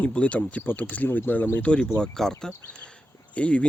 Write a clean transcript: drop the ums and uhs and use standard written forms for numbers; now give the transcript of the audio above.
Були там, типу, тільки зліва від мене на моніторі була карта, і він.